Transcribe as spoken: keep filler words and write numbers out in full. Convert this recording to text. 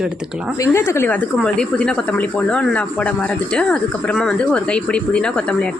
எடுத்துக்கலாம். வெங்காய தக்காளி வதக்கும் பொழுதே புதினா கொத்தமல்லி போடணும். நான் போட மறந்துட்டேன். அதுக்கப்புறமா வந்து ஒரு கைப்பிடி புதினா கொத்தமல்லி ஆட்.